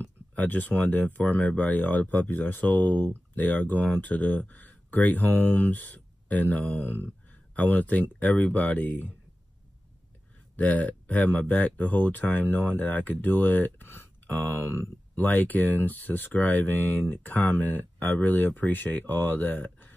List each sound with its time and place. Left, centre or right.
0.0 s speech: left
10.5 s speech: left